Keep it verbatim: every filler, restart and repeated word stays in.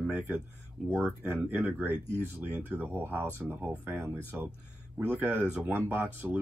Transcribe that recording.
Make it work and integrate easily into the whole house and the whole family. So we look at it as a one-box solution.